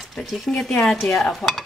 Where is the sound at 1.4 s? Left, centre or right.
Left.